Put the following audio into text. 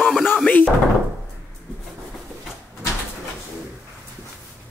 Mama, not me.